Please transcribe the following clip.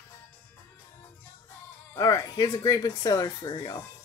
Alright, here's a great big seller for y'all.